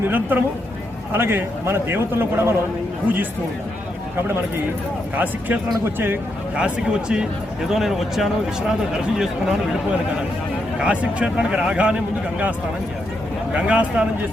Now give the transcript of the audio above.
నిరంతరము అలాగే మన దేవతలను కూడా మనం పూజిస్తూ ఉంటాం. కాబట్టి మనకి కాశీక్షేత్రానికి కాశీకి వచ్చి ఏదో నేను వచ్చాను, విశ్వనాథుని దర్శనం చేసుకున్నాను, వెళ్ళిపోయాను కదా. కాశీక్షేత్రానికి రాగానే ముందు గంగా స్నానం చేయాలి. గంగా స్నానం చేసి.